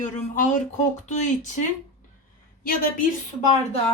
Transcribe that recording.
Ağır koktuğu için ya da bir su bardağı.